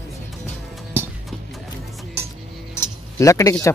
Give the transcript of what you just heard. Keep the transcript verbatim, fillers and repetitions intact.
लकड़ी के।